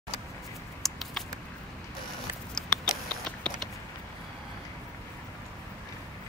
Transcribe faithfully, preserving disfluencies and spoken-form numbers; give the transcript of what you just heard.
(no speech)